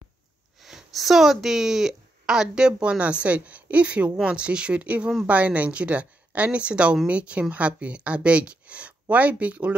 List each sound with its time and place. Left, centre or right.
0.6 s speech: centre